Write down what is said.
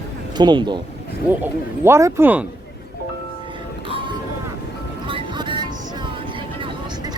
전화 온다. What happened? My father is taking a hospital.